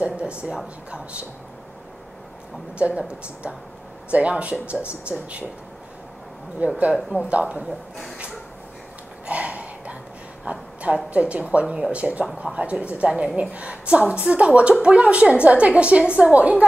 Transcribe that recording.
真的是要依靠神。我们真的不知道怎样选择是正确的。有个慕道朋友，哎，他最近婚姻有一些状况，他就一直在那念：早知道我就不要选择这个先生，我应该。